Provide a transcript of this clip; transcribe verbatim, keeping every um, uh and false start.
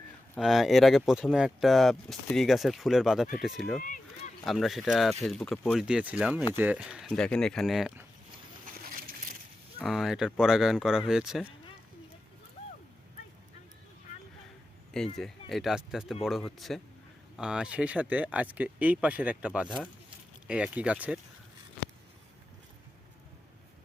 এর আগে প্রথমে একটা স্ত্রী গাছের ফুলের বাধা ফেটেছিল, আমরা সেটা ফেসবুকে পোস্ট দিয়েছিলাম। এই যে দেখেন এখানে এটার পরাগায়ন করা হয়েছে। এই যে এটা আস্তে আস্তে বড় হচ্ছে। সেই সাথে আজকে এই পাশের একটা বাধা, এই একই গাছের।